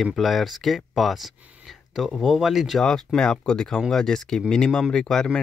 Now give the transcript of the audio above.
Employers के पास। तो वो वाली जॉब्स मैं आपको दिखाऊंगा जिसकी मिनिमम रिक्वायरमेंट।